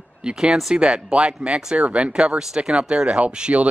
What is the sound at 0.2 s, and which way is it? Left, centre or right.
Speech, right.